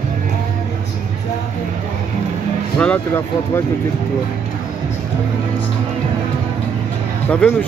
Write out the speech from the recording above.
Vai lá tirar foto, vai que eu tiro tua. Tá vendo?